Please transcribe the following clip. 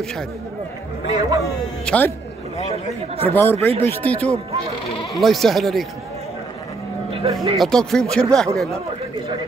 شحال؟ شحال؟ 44 باش ديتهم. الله يسهل عليكم. عطوك فيهم شي رباح ولا لا؟